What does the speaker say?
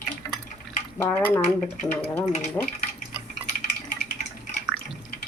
బాగా నానబెట్టుకున్నాం కదా ముందే.